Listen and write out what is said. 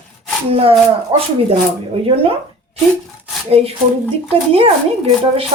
অসুবিধা হবে। ওই জন্য ঠিক এই সরুর দিকটা দিয়ে আমি গ্রেটারের।